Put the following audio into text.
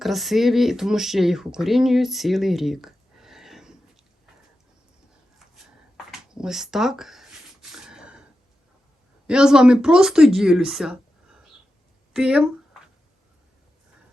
Красиві, тому що я їх укорінюю цілий рік. Ось так. Я з вами просто ділюся тим,